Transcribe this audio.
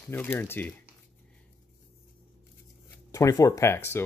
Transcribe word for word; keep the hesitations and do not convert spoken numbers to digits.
No guarantee. twenty-four packs, so.